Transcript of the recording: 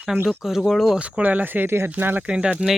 ನಮ್ಮದು ಕರುಗಳು ಹಸುಗಳು ಎಲ್ಲ ಸೇರಿ 14ರಿಂದ 15.